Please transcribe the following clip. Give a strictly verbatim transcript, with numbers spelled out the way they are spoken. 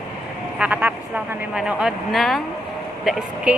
Kakatapos lang kami manood ng The Escape.